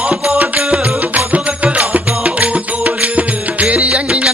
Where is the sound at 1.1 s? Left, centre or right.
Right.